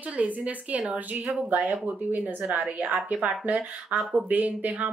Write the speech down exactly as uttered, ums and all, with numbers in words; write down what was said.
जो लेजीनेस की एनर्जी है वो गायब होती हुई नजर आ रही है। आपके पार्टनर आपको बेइंतहा।